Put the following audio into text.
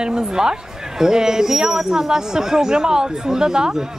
Var. Dünya Vatandaşlığı Programı altında da